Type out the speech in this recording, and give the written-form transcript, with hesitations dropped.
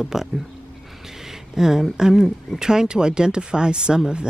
Button. I'm trying to identify some of